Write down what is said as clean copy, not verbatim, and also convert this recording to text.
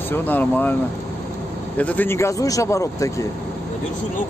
Все нормально. Это ты не газуешь обороты такие? Я держу, ну.